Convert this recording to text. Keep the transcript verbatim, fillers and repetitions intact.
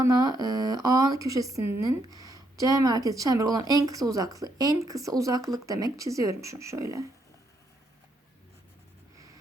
Bana e, A köşesinin C merkezi çember olan en kısa uzaklığı. En kısa uzaklık demek. Çiziyorum şunu şöyle.